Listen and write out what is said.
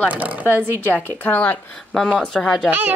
Like a fuzzy jacket, kind of like my Monster High jacket.